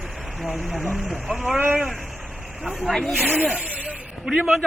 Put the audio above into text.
우리 먼저.